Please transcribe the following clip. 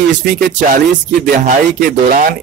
ईस्वी के 40 की दहाई के दौरान।